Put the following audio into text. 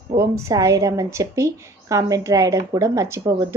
ఓం సాయిరామ్ అని చెప్పి కామెంట్ రాయడం కూడా మర్చిపోవద్దు.